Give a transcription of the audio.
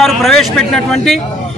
ప్రవేశపెట్టినటువంటి